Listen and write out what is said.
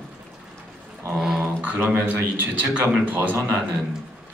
그러면서 이 죄책감을 벗어나는.